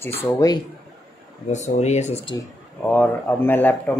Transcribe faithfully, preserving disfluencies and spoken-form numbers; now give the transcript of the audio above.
सो गई, वो सो रही है सृष्टि। और अब मैं लैपटॉप।